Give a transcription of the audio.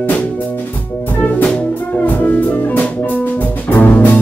(no speech)